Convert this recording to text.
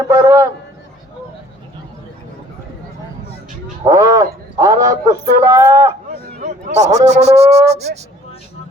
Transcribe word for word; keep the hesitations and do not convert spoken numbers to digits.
पैलवान. हो, आणि कुस्तीला पाहुणे म्हणून.